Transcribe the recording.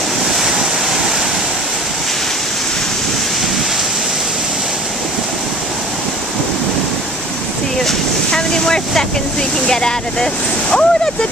See how many more seconds we can get out of this. Oh, that's a